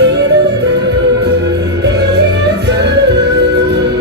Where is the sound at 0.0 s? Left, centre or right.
Right.